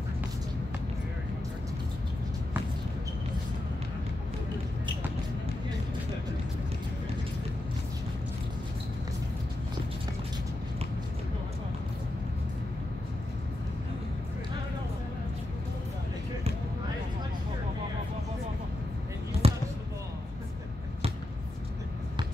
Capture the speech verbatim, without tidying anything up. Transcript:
I touched your hand and you touched the ball.